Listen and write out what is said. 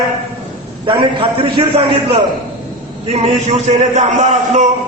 त्यांनी खात्रीशीर सांगितलं की मी शिवसेनेचा आमदार असलो.